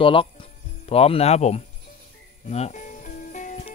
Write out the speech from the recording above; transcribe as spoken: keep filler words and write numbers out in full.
ตัวล็อก พร้อมนะครับผม นะ